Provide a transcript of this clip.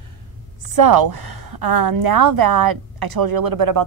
So now that I told you a little bit about